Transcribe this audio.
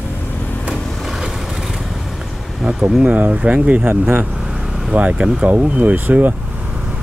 Nó cũng ráng ghi hình ha, vài cảnh cũ người xưa.